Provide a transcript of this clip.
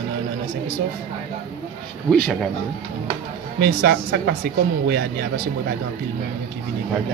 Sen Kristòf? Wi, chak ane. Men sa k pase, kòman w wè ane a? Paske m wè pa gen anpil moun ki vini. Pa gen.